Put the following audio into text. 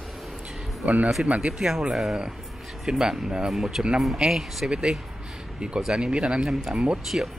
Còn phiên bản tiếp theo là phiên bản 1.5e CVT thì có giá niêm yết là 581 triệu.